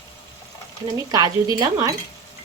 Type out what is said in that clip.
এখানে আমি কাজু দিলাম আর